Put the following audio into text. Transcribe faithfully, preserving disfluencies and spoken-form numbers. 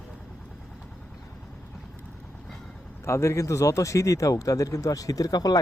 তাদের কিন্তু যত শীতই থাকুক, তাদের কিন্তু আর শীতের কাপড় লাগে।